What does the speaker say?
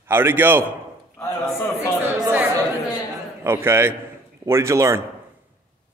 How did it go? It was so fun. Okay. What did you learn?